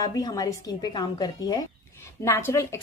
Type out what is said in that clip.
भी हमारे स्किन पे काम करती है। नेचुरल।